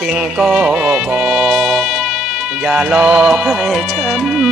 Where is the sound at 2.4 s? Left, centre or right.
Centre.